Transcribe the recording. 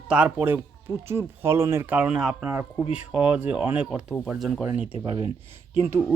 তারপরে প্রচুর ফলনের কারণে আপনারা খুবই সহজে অনেক অর্থ উপার্জন করে নিতে পারবেন। কিন্তু।